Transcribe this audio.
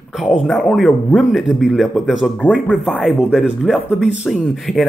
cause not only a remnant to be left, but there's a great revival that is left to be seen in